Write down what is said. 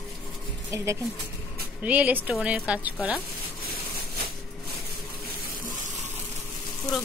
এই দেখেন রিয়েল স্টোনের কাজ করা, পুরো।